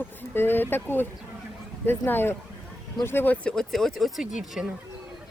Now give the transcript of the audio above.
Таку, не знаю, можливо, оцю дівчину.